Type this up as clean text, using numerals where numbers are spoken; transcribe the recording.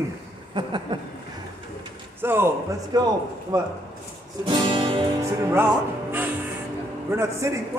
So, let's go. Come on. Sit around. We're not sitting.